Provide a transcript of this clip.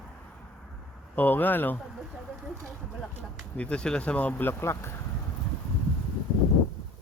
Oo nga, no. Dito sila sa mga bulaklak.